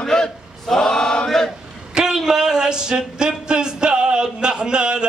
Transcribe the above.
صامد. كل ما هالشد بتزداد نحن.